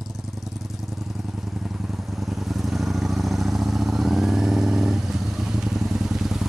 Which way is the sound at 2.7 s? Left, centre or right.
Centre.